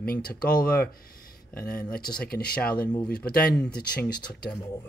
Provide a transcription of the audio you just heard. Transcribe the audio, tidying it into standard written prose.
Ming took over, and then just like in the Shaolin movies, but then the Qings took them over.